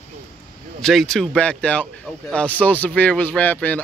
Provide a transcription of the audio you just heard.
J2 backed out. Okay. So Severe was rapping.